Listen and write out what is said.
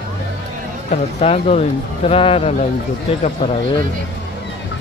Tratando de entrar a la biblioteca para ver.